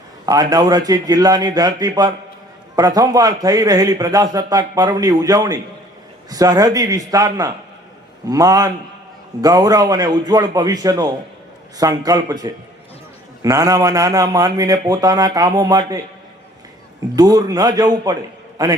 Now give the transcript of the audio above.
આ નવરચિત જિલ્લાની ધરતી પર પ્રથમવાર થઈ રહેલી પ્રજાસત્તાક પર્વની ઉજવણી સરહદી વિસ્તારના માન, ગૌરવ અને ઉજ્જવળ ભવિષ્યનો સંકલ્પ છે. નાનામાં નાના માનવીને પોતાના કામો માટે દૂર ન જવું પડે અને